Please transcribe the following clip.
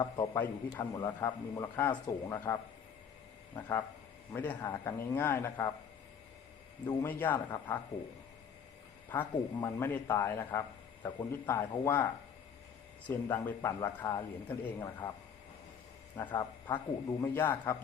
ต่อไปอยู่ที่ทันหมดแล้วครับ มีมูลค่าสูงนะครับ ไม่ได้หากันง่าย ๆนะครับ ดูไม่ยากนะครับพระกุ พระกุมันไม่ได้ตายนะครับ แต่คนที่ตายเพราะว่า เซียนดังไปปั่นราคาเหรียญกันเองนะครับ พระกุดูไม่ยากครับ